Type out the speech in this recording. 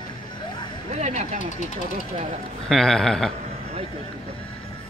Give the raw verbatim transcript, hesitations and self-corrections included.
Gledam ja tamo ti to došao. Majke.